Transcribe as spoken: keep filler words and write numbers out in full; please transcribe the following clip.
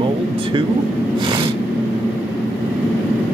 Mold two.